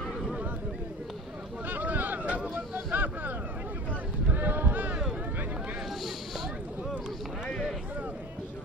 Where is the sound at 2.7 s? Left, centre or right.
Right.